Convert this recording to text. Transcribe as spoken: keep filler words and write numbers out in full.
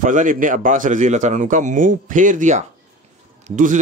फ़ज़ल इब्ने अब्बास रज़ी अल्लाह तआला का मुंह फेर दिया। दूसरी।